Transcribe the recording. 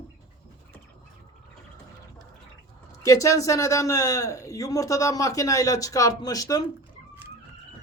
Geçen seneden yumurtadan makineyle çıkartmıştım.